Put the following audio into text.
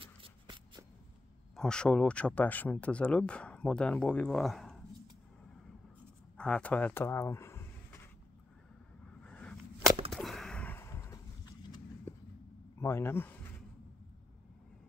Hasonló csapás, mint az előbb, modern Bowie-val. Hát, ha eltalálom. Majdnem.